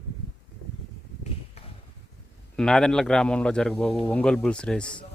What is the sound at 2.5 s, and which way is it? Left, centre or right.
A man's voice, centre.